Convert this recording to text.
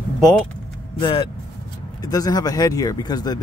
Bolt that it doesn't have a head here because